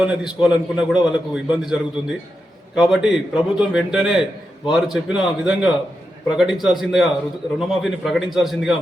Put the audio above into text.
తీసుకోవాలనుకున్నా కూడా వాళ్ళకు ఇబ్బంది జరుగుతుంది. కాబట్టి ప్రభుత్వం వెంటనే వారు చెప్పిన విధంగా ప్రకటించాల్సిందిగా, రుణమాఫీని ప్రకటించాల్సిందిగా.